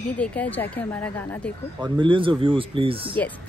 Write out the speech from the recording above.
नहीं देखा है, जाके हमारा गाना देखो। और millions of views please. Yes.